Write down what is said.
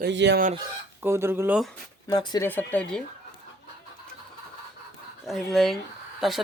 এই যে আমার কবুতরগুলো, মাক্সি রেসারটা, এই যে তার সাথে।